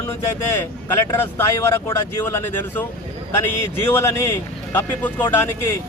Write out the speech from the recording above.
నుంచి అయితే కలెక్టర్ స్థాయి వరకు కూడా జీవోలని తెలుసు. కానీ ఈ జీవోలని కప్పిపుచ్చుకోవడానికి